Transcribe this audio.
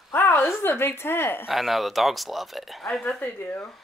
Wow, this is a big tent. I know, the dogs love it. I bet they do.